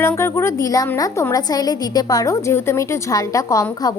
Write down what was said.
লঙ্কার গুঁড়ো দিলাম না, তোমরা চাইলে দিতে পারো, যেহেতু আমি একটু ঝালটা কম খাবো।